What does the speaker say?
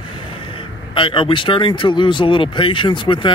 Are we starting to lose a little patience with that?